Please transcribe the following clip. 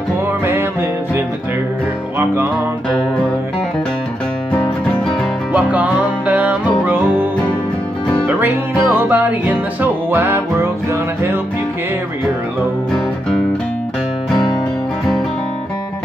Poor man lives in the dirt. Walk on, boy. Walk on down the road. There ain't nobody in this whole wide world's gonna help you carry your load.